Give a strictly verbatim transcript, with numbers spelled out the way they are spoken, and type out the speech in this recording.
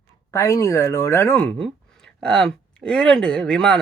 பயணிகளுடனும் இரண்டு விமானம்.